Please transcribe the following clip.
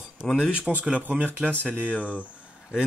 À mon avis, je pense que la première classe, elle est